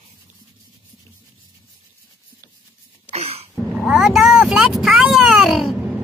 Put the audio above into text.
Oh no, flat tire!